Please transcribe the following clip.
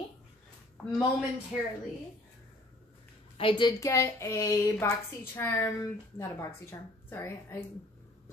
Momentarily. I did get a BoxyCharm, not a BoxyCharm, sorry. I